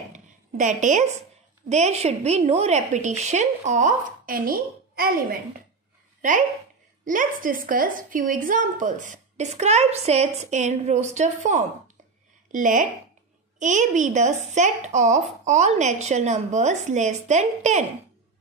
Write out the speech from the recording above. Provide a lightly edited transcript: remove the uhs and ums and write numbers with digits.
That is, there should be no repetition of any element, right? Let's discuss few examples. Describe sets in roster form. Let A be the set of all natural numbers less than 10.